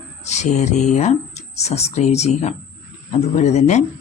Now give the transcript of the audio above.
Share ചെയ്യുക, subscribe ചെയ്യുക. അതുപോലെ തന്നെ.